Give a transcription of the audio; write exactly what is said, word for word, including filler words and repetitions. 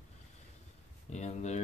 And there.